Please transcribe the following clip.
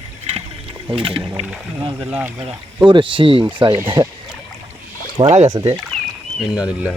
ওরে শিং সাইড মারা গেছে তে। ইন্না লিল্লাহি।